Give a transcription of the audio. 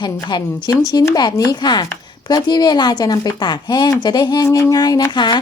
ผ่นๆชิ้นๆแบบนี้ค่ะ เพื่อที่เวลาจะนำไปตากแห้งจะได้แห้งง่าย ๆนะคะ